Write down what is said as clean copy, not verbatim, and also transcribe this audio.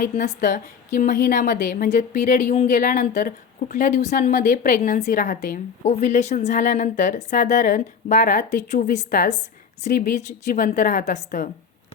माहीत नसतं की महिन्यामध्ये म्हणजे पिरियड येऊन गेल्यानंतर कुठल्या दिवसांमध्ये प्रेग्नन्सी राहते. ओव्ह्युलेशन झाल्यानंतर साधारण 12 ते 24 तास स्त्रीबीज जिवंत राहत असतं.